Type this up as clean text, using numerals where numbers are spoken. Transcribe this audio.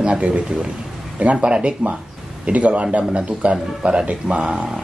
Dengan teori-teori, dengan paradigma. Jadi kalau Anda menentukan paradigma